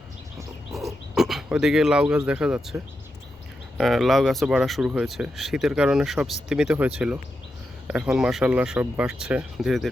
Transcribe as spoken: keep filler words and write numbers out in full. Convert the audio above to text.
ওইদিকে লাউ গাছ দেখা যাচ্ছে, লাউ গাছও বাড়া শুরু হয়েছে। শীতের কারণে সব স্তিমিত হয়েছিল, এখন মাশাআল্লাহ সব বাড়ছে ধীরে ধীরে।